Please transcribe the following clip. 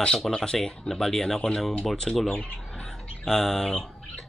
Ko na kasi nabalian ako ng bolt sa gulong.